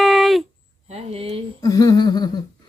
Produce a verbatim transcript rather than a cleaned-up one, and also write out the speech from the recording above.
Hej.